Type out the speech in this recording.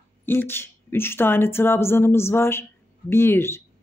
İlk 3 tane trabzanımız var. 1,